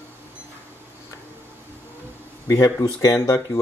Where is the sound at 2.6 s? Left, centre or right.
Left.